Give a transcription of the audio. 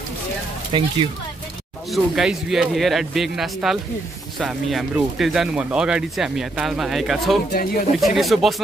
Thank you. So guys, we are here at Begnas Tal. So हामी हाम्रो hotel जानुभन्दा अगाडि चाहिँ हामी यहाँ तालमा आएका छौँ एकछिन यसो बस्न।